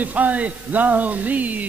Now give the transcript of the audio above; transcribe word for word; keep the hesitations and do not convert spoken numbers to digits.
Thou me.